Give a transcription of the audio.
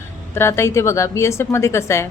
तर आता इथे बघा, BSFमध्ये कसं आहे.